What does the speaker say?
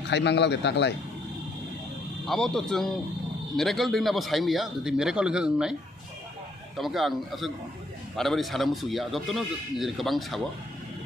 Khai manglak de taklai? Abo to chwng miracle ding abo saimaya, jodi miracle wngkhe wngnai. Tamo khe ang aswk bare bare sana muchungya, jotono nijini kwbang sao.